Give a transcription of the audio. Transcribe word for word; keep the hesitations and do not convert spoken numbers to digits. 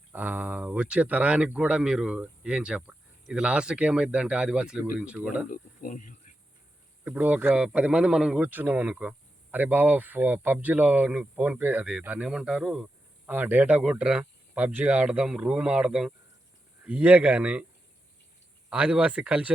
ఆ, వచ్చే తరానికి కూడా మీరు ఏం చెప్పరు? ఇది లాస్ట్కి ఏమైందంటే ఆదివాసుల గురించి కూడా ఇప్పుడు ఒక పది మంది మనం కూర్చున్నాం అనుకో, అరే బాబా ఫో పబ్జీలో నువ్వు ఫోన్పే అది దాన్ని ఏమంటారు, డేటా కొట్టురా, పబ్జీ ఆడదాం, రూమ్ ఆడదాం, ఇయే కానీ ఆదివాసీ కల్చర్.